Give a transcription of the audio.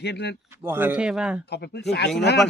เฮ็ดเลย บ่ให้ ปู่เทวา เขาไปปรึกษา ที่จริงนะ